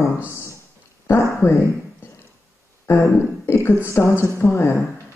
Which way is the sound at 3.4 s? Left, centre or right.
Left.